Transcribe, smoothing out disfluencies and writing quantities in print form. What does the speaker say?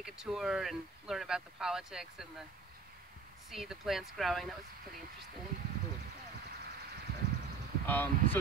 A tour and learn about the politics and see the plants growing. That was pretty interesting. Cool. So.